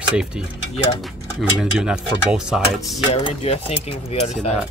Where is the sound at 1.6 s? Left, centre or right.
Centre.